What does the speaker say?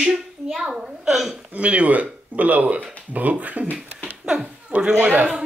Ja hoor. En mijn nieuwe blauwe broek. Nou, wordt weer een mooie dag.